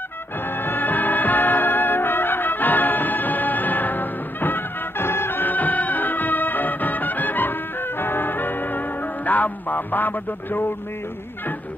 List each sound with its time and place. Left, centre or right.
0.5 s music: left